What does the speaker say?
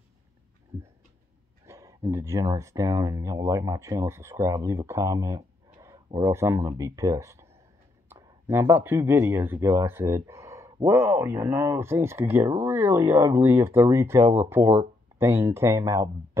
And degenerates down, and y'all like my channel, subscribe, leave a comment, or else I'm going to be pissed. Now, about two videos ago, I said, well, you know, things could get really ugly if the retail report thing came out.